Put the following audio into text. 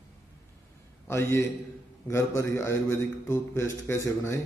आइए घर पर ही आयुर्वेदिक टूथपेस्ट कैसे बनाएं।